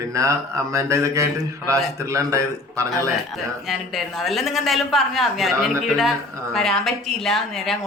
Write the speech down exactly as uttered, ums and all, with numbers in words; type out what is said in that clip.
പിന്നെ അമ്മേന്റെ ഇതൊക്കെ ആയിട്ട് അവിടെ ആശുപത്രിയിലാണ് ഉണ്ടായത് പറഞ്ഞല്ലേ? ഞാനുണ്ടായിരുന്നു. അതെല്ലാം നിങ്ങൾ എന്തായാലും പറഞ്ഞു അറിഞ്ഞാ. എനിക്ക് ഇവിടെ വരാൻ പറ്റിയില്ല, നേരെ.